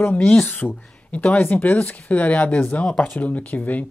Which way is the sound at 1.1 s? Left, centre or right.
Left.